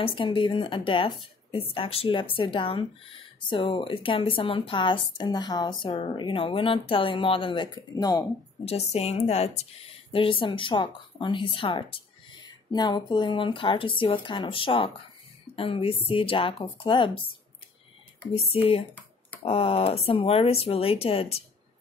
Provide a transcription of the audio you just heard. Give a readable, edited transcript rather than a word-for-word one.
Can be even a death. It's actually upside down. So it can be someone passed in the house, or, you know, we're not telling more than we know, just saying that there is some shock on his heart. Now we're pulling one card to see what kind of shock, and we see Jack of Clubs. We see some worries related.